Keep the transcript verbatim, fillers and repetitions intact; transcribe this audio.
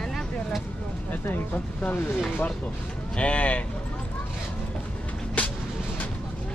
¿Este en cuánto está el cuarto? Eh.